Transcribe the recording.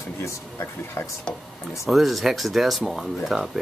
And he's actually hex. Well, this is hexadecimal on the top.